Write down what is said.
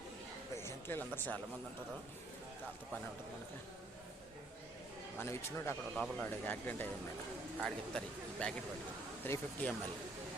పేషెంట్లు వీళ్ళందరూ చాలామంది ఉంటారు, చాలా పని ఉంటుంది మనకి. మనం ఇచ్చినోడు అక్కడ లోపల ఆడికి యాక్సిడెంట్ అయి ఉన్నాడు, ఆడికి ఇస్తారు ఈ ప్యాకెట్ పట్టుకు 350 ml.